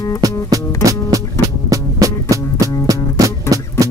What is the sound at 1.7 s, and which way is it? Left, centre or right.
Music, right.